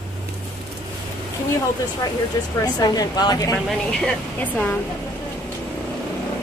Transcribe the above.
Can you hold this right here just for a second while I get my money? Yes, ma'am.